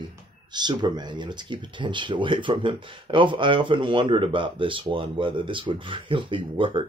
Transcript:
Superman, you know, to keep attention away from him. I often wondered about this one, whether this would really work.